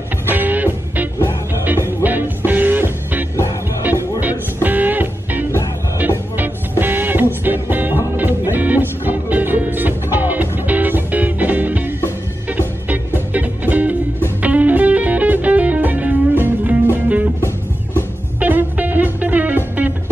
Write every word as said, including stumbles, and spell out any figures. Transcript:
I love you worse. I love you worse. I love you worse. Gonna spend a little honey, but make we call it a curse. Call it a curse.